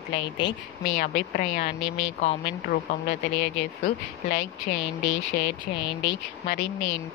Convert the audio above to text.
అయితే మీ అభిప్రాయాన్ని మీ కామెంట్ రూపంలో తెలియజేస్తూ లైక్ చేయండి, షేర్ చేయండి. మరిన్ని.